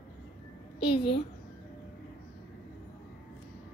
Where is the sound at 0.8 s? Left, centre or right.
Left.